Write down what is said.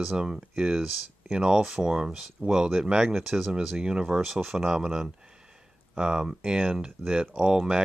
Is in all forms, well, that magnetism is a universal phenomenon, and that all